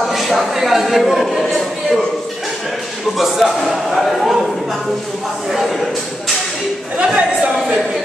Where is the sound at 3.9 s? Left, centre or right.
Centre.